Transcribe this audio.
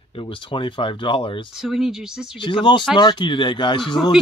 It was $25. So we need your sister to She's a little snarky today, guys. She's a little